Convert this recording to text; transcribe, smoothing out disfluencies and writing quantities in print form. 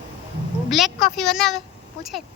Black coffee બનાવે પૂછે.